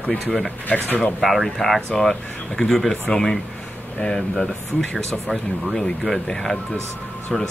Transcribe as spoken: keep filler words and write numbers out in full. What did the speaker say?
To an external battery pack, so I can do a bit of filming. And uh, the food here so far has been really good. They had this sort of